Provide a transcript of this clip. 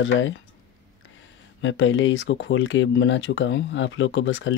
रहा है। मैं पहले इसको खोल के बना चुका हूँ, आप लोग को बस खाली।